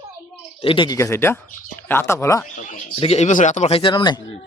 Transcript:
এটা কি গাছ? এটা আতা ফলা। এটা কি এই বছর আতা ফল খাইছেন আপনি?